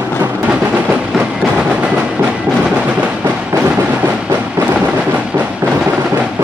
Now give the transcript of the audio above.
(no speech)